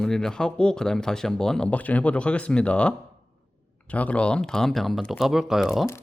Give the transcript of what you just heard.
정리를 하고 그 다음에 다시 한번 언박싱 해보도록 하겠습니다. 자, 그럼 다음 팩 한번 또 까볼까요?